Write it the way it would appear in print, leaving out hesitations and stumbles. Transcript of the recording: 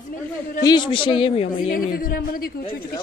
Hiçbir şey yemiyor ama yemiyor. Gören bana diyor ki o çocuk.